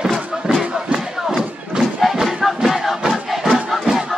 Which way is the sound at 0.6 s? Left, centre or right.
Right.